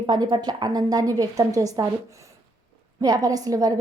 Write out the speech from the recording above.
పని పట్ల ఆనందాన్ని వ్యక్తం చేస్తారు. వ్యాపారస్తులు వారి.